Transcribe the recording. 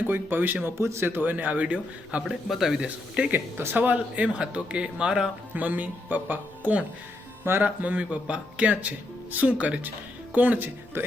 કોઈક ભવિષ્યમાં પૂછશે તો એને આ વિડીયો આપણે બતાવી દેશું. ઠીક હે? તો સવાલ એમ હતો કે મારા મમ્મી પપ્પા કોણ, મારા મમ્મી પપ્પા ક્યાં છે, શું કરે છે, કોણ છે? તો.